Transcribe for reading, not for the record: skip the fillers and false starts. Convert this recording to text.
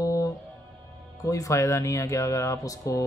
कोई फ़ायदा नहीं है कि अगर आप उसको।